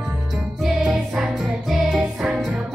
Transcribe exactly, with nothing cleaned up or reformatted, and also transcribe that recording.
Dear Santa, dear Santa.